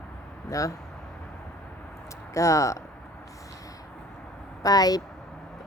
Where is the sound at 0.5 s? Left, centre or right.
Left.